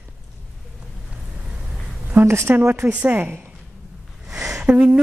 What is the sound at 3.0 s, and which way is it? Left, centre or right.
Speech, right.